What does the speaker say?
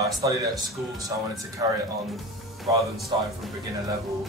I studied at school, so I wanted to carry it on rather than starting from beginner level.